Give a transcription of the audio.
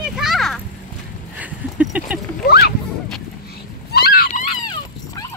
Your car. What?